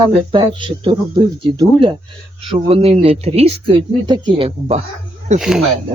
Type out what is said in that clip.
Саме перше то робив дідуля, що вони не тріскають, не такі, як в мене.